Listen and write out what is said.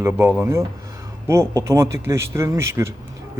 Bağlanıyor. Bu otomatikleştirilmiş bir